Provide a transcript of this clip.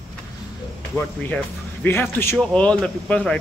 What we have to show all the people right.